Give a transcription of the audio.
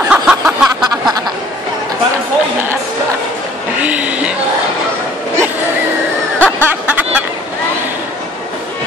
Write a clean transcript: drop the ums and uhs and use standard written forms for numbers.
If I don't fall, you get stuck.